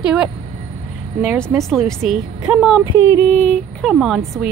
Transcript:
Do it. And there's Miss Lucy. Come on, Petey. Come on, sweetie.